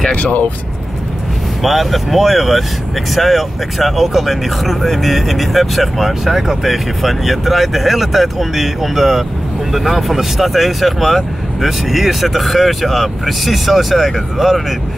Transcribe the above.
Kijk zijn hoofd. Maar het mooie was, ik zei ook al in die groep, in die app zeg maar, zei ik al tegen je van, je draait de hele tijd om de naam van de stad heen zeg maar. Dus hier zit een geurtje aan. Precies zo zei ik het, waarom niet?